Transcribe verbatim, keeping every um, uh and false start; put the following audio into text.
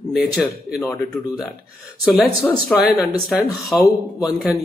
nature in order to do that. So let's first try and understand how one can